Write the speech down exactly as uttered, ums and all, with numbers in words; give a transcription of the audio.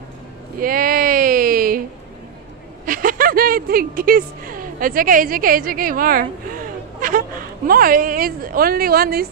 Yay! I think kiss. It's okay, it's okay, it's okay. More. More. It's only one is.